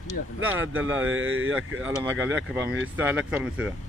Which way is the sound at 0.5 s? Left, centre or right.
Right.